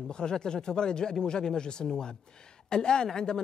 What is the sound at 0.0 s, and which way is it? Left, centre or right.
Speech, left.